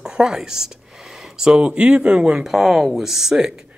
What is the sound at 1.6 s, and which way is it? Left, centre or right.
Speech, right.